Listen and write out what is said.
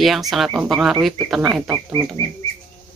Yang sangat mempengaruhi beternak entok, teman-teman.